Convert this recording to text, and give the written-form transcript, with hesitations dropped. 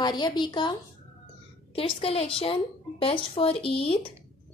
Maria B का kids collection best for Eid.